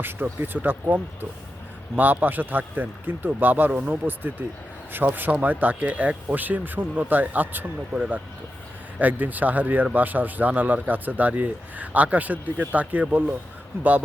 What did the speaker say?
কষ্ট কিছুটা কমতো। মা পাশে থাকতেন, কিন্তু বাবার অনুপস্থিতি সব সময় তাকে এক অসীম শূন্যতায় আচ্ছন্ন করে রাখত। একদিন শাহরিয়ার বাসার জানালার কাছে দাঁড়িয়ে আকাশের দিকে তাকিয়ে বলল, বাবা।